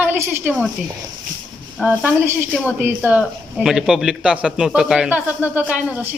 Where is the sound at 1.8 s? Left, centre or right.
Centre.